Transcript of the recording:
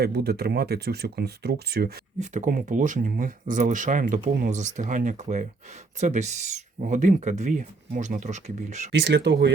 І буде тримати цю всю конструкцію. І в такому положенні ми залишаємо до повного застигання клею. Це десь годинка, дві, можна трошки більше. Після того,